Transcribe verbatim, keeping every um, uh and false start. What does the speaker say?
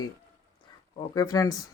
Okay friends.